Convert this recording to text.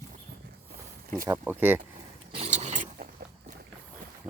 นี่ครับ โอเค